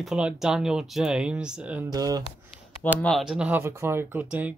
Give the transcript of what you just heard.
People like Daniel James and Juan Mata didn't have a quite good